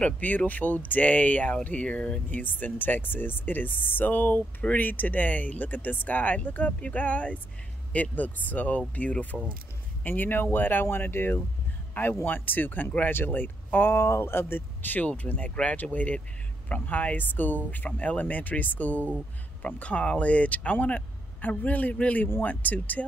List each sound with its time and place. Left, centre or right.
0.0 s speech: left
9.3 s speech: centre
10.0 s speech: left